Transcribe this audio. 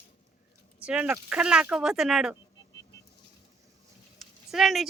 చూడండి, ఒక్కడు లాక్కపోతున్నాడు. చూడండి.